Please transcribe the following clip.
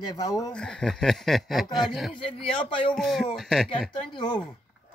Levar ovo. O Carlinhos, se vier, pai, eu vou. Quero tanto de ovo.